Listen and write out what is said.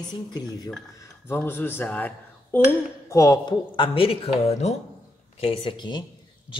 Incrível. Vamos usar um copo americano, que é esse aqui, de